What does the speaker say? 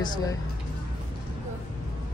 This way.